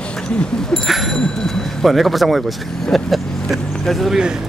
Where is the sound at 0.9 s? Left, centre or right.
Centre.